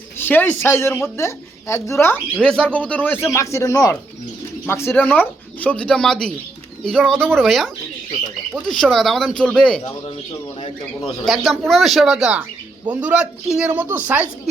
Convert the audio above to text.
সেই সাইজের মধ্যে এক জোড়া রেসার কবুতর রয়েছে, মাক্সিটা নর, মাক্সিটা নর, সবজিটা মাদি। এই জোড়া কত করে ভাইয়া? 2500 টাকা। দাম চলবে? দামাদামি চলবো না, একদম 1500 টাকা। একদম 1500 টাকা। বন্ধুরা, কিংয়ের মতো সাইজ।